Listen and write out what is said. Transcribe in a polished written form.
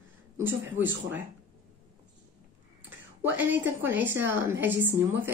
نشوف حوايج اخرين. وأنا تنكون عايشه مع جسمي وما.